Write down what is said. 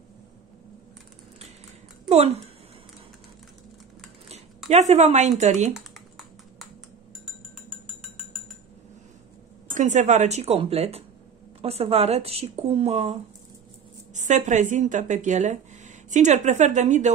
Bun. Ea se va mai întări când se va răci complet. O să vă arăt și cum se prezintă pe piele. Sincer, prefer de mii de